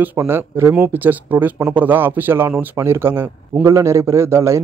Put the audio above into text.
பண்ண Remo pictures produce பண்ண போறதா அஃபிஷியலாக அனௌன்ஸ் பண்ணியிருக்காங்க. உங்கள நிறைய பேர் த லயன்.